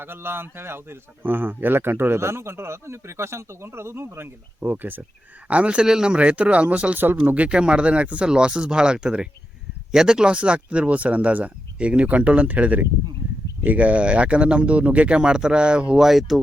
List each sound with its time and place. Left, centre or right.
0.0 s a man's voice: right; by 16.4 s centre